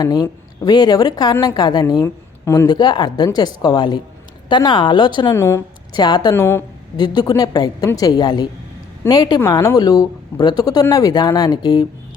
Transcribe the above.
అని వేరెవరి కారణం కాదని ముందుగా అర్థం చేసుకోవాలి. తన ఆలోచనను చేతను దిద్దుకునే ప్రయత్నం చేయాలి. నేటి మానవులు బ్రతుకుతున్న విధానానికి.